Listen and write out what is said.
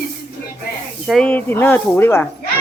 ใช้ทินเนอร์ถูดีกว่า